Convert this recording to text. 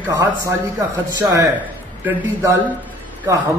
कहत साली का खदशा है। टिड्डी दल का।